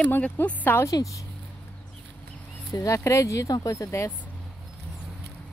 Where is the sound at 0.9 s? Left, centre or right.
Left.